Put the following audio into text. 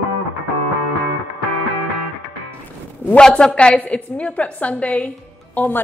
What's up guys, it's Meal Prep Sunday or